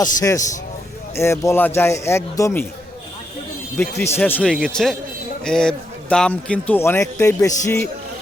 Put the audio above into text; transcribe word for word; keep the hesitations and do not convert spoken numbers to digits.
শেষ এ, বলা যায় একদমই বিক্রি শেষ হয়ে গেছে। এ, দাম কিন্তু অনেকটাই বেশি।